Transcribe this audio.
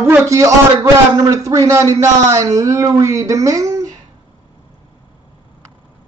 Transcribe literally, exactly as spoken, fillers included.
Rookie autograph number three ninety-nine, Louis Domingue.